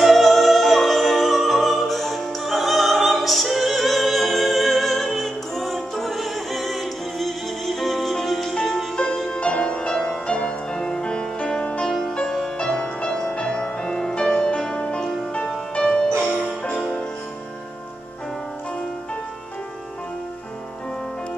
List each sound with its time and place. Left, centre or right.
0.0 s music: centre